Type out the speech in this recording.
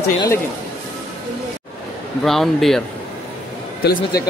चाहिए ना, लेकिन ब्राउन डियर। चल इसमें चेक।